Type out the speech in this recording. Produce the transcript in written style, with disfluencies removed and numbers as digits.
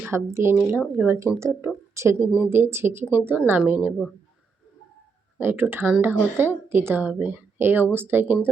ভাপ দিয়ে নিলাম। এবার কিন্তু একটু ছেঁকে দিয়ে ছেঁকে কিন্তু নামিয়ে নেব। একটু ঠান্ডা হতে দিতে হবে। এই অবস্থায় কিন্তু।